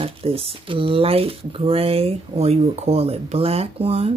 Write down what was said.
Got this light gray, or you would call it black one.